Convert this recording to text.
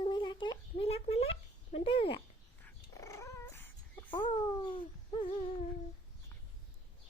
ไม่รักแล้วไม่รักมันละ มันดื้ออะ โอ้